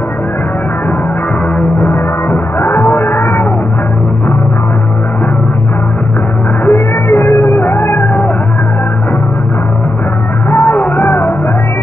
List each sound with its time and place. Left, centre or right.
1.8 s music: left
6.6 s music: left
10.5 s music: left